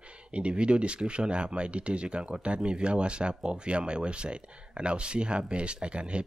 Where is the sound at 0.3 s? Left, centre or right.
Right.